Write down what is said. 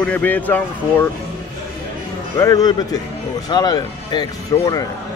Pizzan får very good betyg och salladen extraordinary.